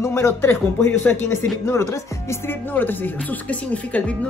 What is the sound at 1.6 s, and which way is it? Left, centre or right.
Speech, left.